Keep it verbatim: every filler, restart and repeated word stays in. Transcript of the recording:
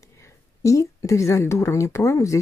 И довязали до уровня пройму. Здесь.